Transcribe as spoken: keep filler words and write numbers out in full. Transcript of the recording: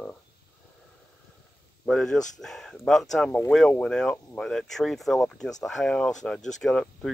Uh, but it just, about the time my well went out, my, that tree fell up against the house, and I just got up through.